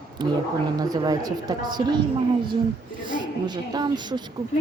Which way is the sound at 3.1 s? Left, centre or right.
Centre.